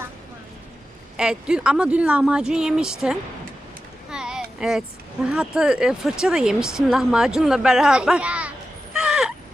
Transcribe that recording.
Evet, dün ama dün lahmacun yemiştin. Ha, evet. Evet. Hatta fırça da yemiştin lahmacunla beraber. Ya.